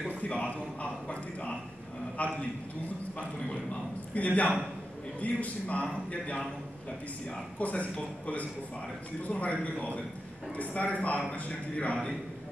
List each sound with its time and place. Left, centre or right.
0.1 s a man's voice: left
4.1 s a man's voice: left
7.2 s a man's voice: left
9.2 s a man's voice: left